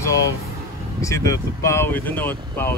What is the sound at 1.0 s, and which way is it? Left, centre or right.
Speech, centre.